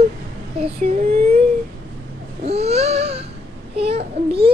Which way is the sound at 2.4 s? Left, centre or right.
Right.